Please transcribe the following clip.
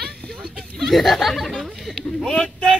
O te.